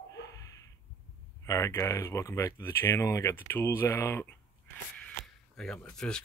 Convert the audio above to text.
Alright guys, welcome back to the channel. I got the tools out. I got my fist